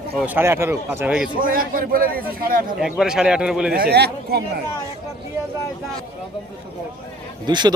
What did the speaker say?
ও 18.5। আচ্ছা, হয়ে গেছে। একবারে বলে দিয়েছি 18.5। একবারে 18.5 বলে দিয়েছে। এক কম নাই। 200।